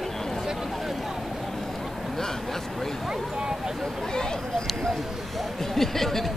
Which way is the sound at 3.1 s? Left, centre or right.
Right.